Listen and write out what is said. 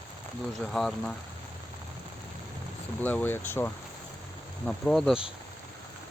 Дуже гарна. Особливо якщо на продаж.